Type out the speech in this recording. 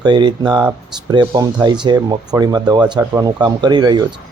કઈ રીતના spray pump થાય છે, મગફળીમાં દવા છાંટવાનું કામ કરી રહ્યો છે.